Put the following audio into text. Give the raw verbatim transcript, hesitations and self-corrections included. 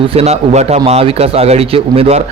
शिवसेना उबाठा महाविकास आघाडीचे उमेदवार.